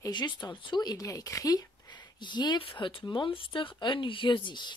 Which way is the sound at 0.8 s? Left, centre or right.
Left.